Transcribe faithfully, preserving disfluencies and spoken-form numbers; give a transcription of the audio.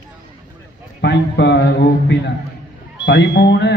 Point for ஓபினா பதிமூணு.